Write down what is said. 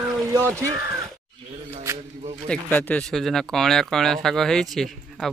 ଇଏ ଅଛି। ଦେଖିପାରୁଥିବେ, ସଜନା କଅଁଳିଆ କଅଁଳିଆ ଶାଗ ହେଇଛି। ଆଉ।